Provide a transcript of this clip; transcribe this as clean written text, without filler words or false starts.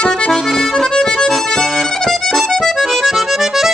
(no speech)